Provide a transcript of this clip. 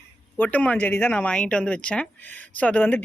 ஒட்டுமாஞ்செடி தான் நான் வாங்கிட்டு வந்து வச்சேன். ஸோ அது வந்து.